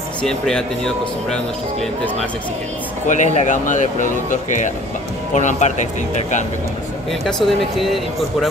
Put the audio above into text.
Siempre ha tenido acostumbrado a nuestros clientes más exigentes. ¿Cuál es la gama de productos que forman parte de este intercambio comercial? En el caso de MG incorporamos